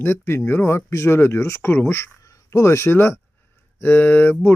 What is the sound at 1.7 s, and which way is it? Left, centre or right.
Speech, left.